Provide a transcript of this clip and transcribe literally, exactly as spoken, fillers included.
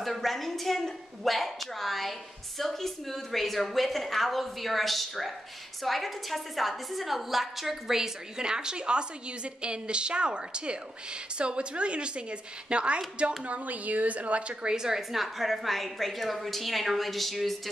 The Remington Wet Dry Silky Smooth Razor with an aloe vera strip. So I got to test this out. This is an electric razor. You can actually also use it in the shower too. So what's really interesting is, now I don't normally use an electric razor. It's not part of my regular routine. I normally just use